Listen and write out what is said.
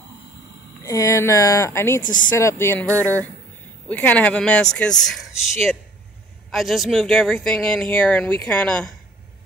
And I need to set up the inverter. We kind of have a mess because, shit, I just moved everything in here and we kind of